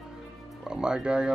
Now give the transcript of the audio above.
Why my guy got